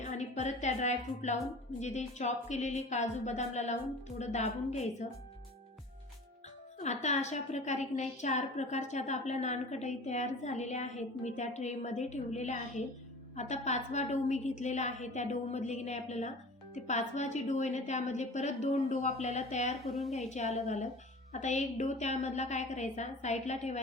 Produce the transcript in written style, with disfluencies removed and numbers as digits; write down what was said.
आणि परत त्या ड्रायफ्रूट लावून, म्हणजे ते चॉप केलेले काजू बदामला लावून थोडं दाबून घ्यायचं. आता अशा प्रकारे नाही चार प्रकारच्या आता आपल्या नानकटाई तयार झालेल्या आहेत. मी त्या ट्रेमध्ये ठेवलेल्या आहेत. आता पाचवा डो मी घेतलेला आहे. त्या डोमधले की नाही आपल्याला ते पाचवा जे डो आहे ना, त्यामधले परत दोन डो आपल्याला तयार करून घ्यायचे अलग अलग. आता एक डो त्यामधला काय करायचा, साईडला ठेवायचा.